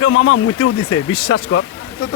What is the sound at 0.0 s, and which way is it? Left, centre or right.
Speech, left.